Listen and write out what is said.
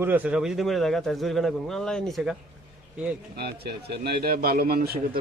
গরু আছে সবাই যদি মরে জায়গা তার জরিমানা করবো, আল্লাহ নিচে গা, এই আর কি। আচ্ছা আচ্ছা, না এটা ভালো মানসিকতা।